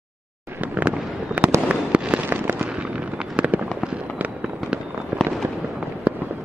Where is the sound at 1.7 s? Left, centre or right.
Right.